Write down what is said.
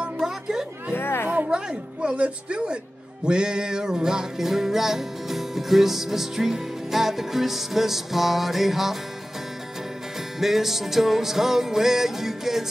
On rocking? Yeah. All right. Well, let's do it. We're rocking around the Christmas tree at the Christmas party hop. Mistletoe's hung where you can.